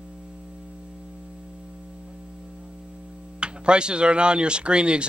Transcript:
Prices are now on your screen. The